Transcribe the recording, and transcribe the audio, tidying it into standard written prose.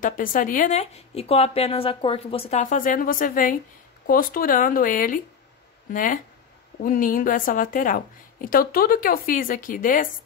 Tapeçaria, né? E com apenas a cor que você tava fazendo, você vem costurando ele, né? Unindo essa lateral. Então, tudo que eu fiz aqui